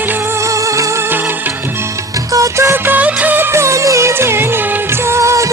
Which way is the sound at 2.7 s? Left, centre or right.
Right.